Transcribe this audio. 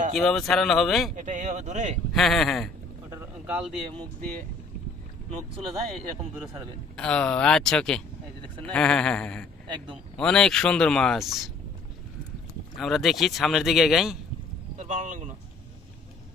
কিভাবে ছাড়ানো হবে? এটা এইভাবে ধরে হ্যাঁ হ্যাঁ হ্যাঁ ওটার গাল দিয়ে মুখ দিয়ে নখ চলে যায়, এরকম ধরে ছাড়বেন। ও আচ্ছা, ওকে। এই যে দেখছেন না? হ্যাঁ হ্যাঁ হ্যাঁ হ্যাঁ একদম অনেক সুন্দর মাছ। আমরা দেখি সামনের দিকে এগাই। তোর ভালো লাগবে না।